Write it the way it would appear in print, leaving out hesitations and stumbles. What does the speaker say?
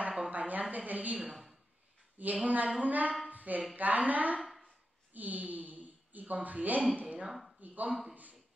Acompañantes del libro. Y es una luna cercana y confidente, ¿no? Y cómplice.